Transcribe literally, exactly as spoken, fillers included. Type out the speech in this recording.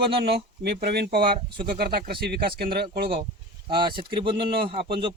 बंधूंनो, मी प्रवीण पवार, सुखकर्ता कृषी विकास केंद्र, कोळगाव. अ, शेतकरी बंधूंनो, आपण जो